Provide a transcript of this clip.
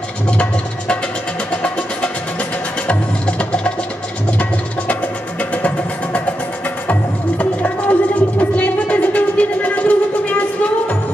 И сега може да ги последвате, за да отидем на другото място.